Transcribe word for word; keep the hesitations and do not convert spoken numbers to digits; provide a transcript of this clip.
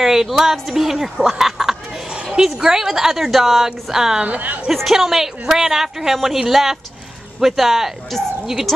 Loves to be in your lap. He's great with other dogs. Um, his kennel mate ran after him when he left with uh, just, you could tell.